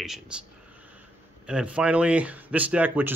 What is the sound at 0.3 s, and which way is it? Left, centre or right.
Speech, centre.